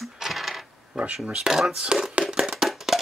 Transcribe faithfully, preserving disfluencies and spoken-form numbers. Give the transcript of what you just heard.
Russian response.